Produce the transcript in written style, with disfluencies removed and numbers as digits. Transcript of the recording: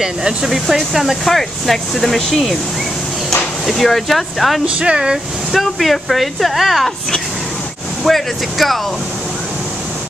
And should be placed on the carts next to the machine. If you are just unsure, don't be afraid to ask. Where does it go?